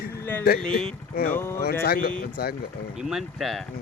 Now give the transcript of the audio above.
ಇಲ್ಲಲ್ಲಿ ಒಂದು ಸಾಂಗ್, ಒಂದು ಸಾಂಗ್. ಹಿಮಂತ.